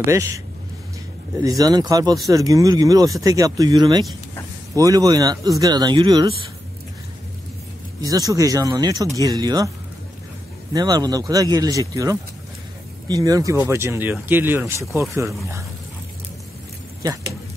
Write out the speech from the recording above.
5. Liza'nın kalp atışları gümbür gümbür. Oysa tek yaptığı yürümek. Boylu boyuna ızgaradan yürüyoruz. Liza çok heyecanlanıyor, çok geriliyor. Ne var bunda bu kadar gerilecek diyorum. Bilmiyorum ki babacığım diyor. Geriliyorum işte, korkuyorum ya. Gel.